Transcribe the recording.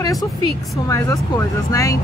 Preço fixo mais as coisas, né?